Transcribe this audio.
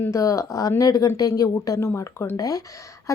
12 ಗಂಟೆ ಹಂಗೆ ಊಟನೂ ಮಾಡಿಕೊಂಡೆ.